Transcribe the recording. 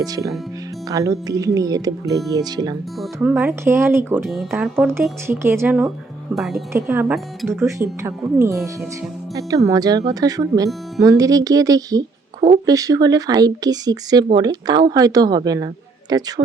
গেছিলাম, কালো তিল নিয়ে যেতে ভুলে গিয়েছিলাম। প্রথমবার খেয়ালই করিনি, তারপর দেখছি কে যেন বাড়ির থেকে আবার দুটো শিব ঠাকুর নিয়ে এসেছে। একটা মজার কথা শুনবেন, মন্দিরে গিয়ে দেখি খুব বেশি হলে 5 কি 6-এ পড়ে, তাও হয়তো হবে না। তা।